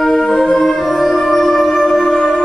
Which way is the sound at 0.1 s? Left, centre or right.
Centre.